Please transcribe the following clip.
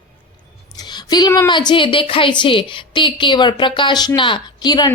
ફિલ્મમાં જે દેખાય છે તે કેવળ પ્રકાશના કિરણ.